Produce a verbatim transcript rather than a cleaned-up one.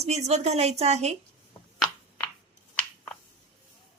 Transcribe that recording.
भिजवत घालायचा आहे.